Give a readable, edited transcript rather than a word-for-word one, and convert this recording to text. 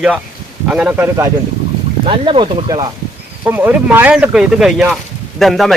അങ്ങനൊക്കെ ഒരു കാര്യമുണ്ട്. നല്ല പോത്തും കുട്ടികളാ. ഇപ്പം ഒരു മഴ ഉണ്ട് പെയ്ത് കഴിഞ്ഞാൽ ഇതെന്താ?